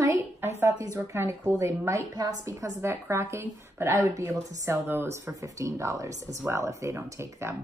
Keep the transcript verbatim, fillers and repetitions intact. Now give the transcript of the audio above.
Might, I thought these were kind of cool. They might pass because of that cracking, but I would be able to sell those for fifteen dollars as well if they don't take them.